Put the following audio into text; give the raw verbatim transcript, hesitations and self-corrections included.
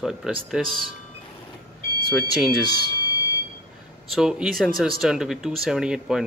So I press this, so it changes. So E sensor is turned to be two seventy-eight point.